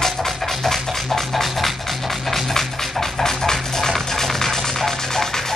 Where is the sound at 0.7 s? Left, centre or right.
Centre.